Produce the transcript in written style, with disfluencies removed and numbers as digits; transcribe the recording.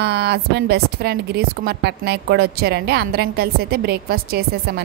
Husband best friend Girish Kumar Patnaik కూడా వచ్చారండి. అందరం కలిసి అయితే బ్రేక్ఫాస్ట్ చేసేసాం.